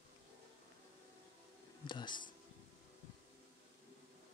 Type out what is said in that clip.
10।